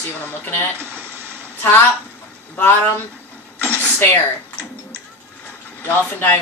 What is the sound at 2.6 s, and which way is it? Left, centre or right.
Speech, left.